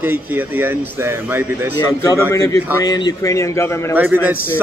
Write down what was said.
Geeky at the end there. Maybe there's something government of Ukraine, Ukrainian government. Maybe there's